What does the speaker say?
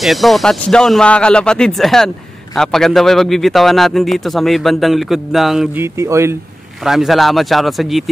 Ito, touchdown mga kalapatids. Ayan. Napaganda pa yung pagbibitawan natin dito sa may bandang likod ng GT Oil. Maraming salamat, shoutout sa GT.